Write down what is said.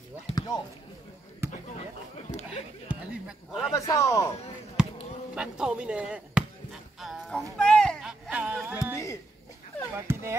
โย แฮร์รี่แม็ก แล้วมาโซ่ แม็กโทมิเน่ ของเต้ เมนดี้ มาร์ติเน